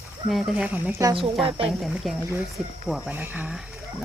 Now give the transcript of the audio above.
แม่แท้ๆของแม่เกงจากไปตั้งแต่แม่เกงอายุ10 ขวบอะนะคะ